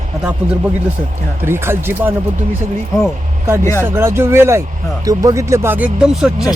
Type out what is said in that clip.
आता आपण जर बघितलं सर, तर ही खालची पानं पण तुम्ही सगळी काढली. सगळा जो वेल आहे तो बघितले, बाग एकदम स्वच्छ आहे.